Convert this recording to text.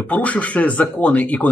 Порушивши закони і